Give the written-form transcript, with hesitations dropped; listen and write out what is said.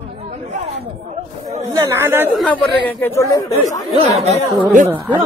இல்ல, நான் தான் சொன்னா போடுறேன், சொல்லு.